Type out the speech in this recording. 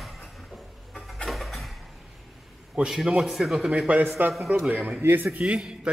Coxinha do amortecedor também parece estar com problema. E esse aqui tá